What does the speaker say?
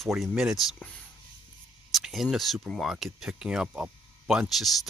40 minutes in the supermarket picking up a bunch of stuff.